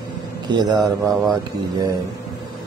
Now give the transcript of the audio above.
केदार बाबा की जय।